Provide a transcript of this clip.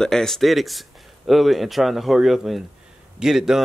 The aesthetics of it and trying to hurry up and get it done.